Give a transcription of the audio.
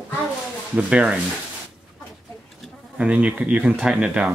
the bearing, and then you can tighten it down.